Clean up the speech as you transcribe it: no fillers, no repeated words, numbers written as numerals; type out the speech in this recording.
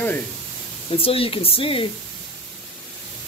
And so you can see